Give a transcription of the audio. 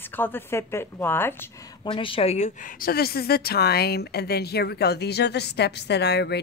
It's called the Fitbit watch. I want to show you. So this is the time, and then here we go. These are the steps that I already